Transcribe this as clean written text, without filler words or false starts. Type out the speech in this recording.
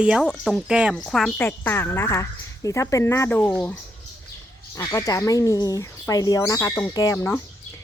ลี้ยวตรงแก้มความแตกต่างนะคะ นี่ถ้าเป็นหน้าโด ก็จะไม่มีไฟเลี้ยวนะคะ ตรงแก้มเนาะ